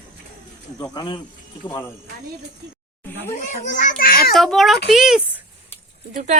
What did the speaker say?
দোকানের থেকে ভালো হয়েছে। এত বড় পিস দুটো।